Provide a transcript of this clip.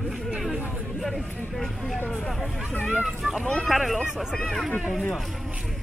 Vamos a buscar el oso ese que te.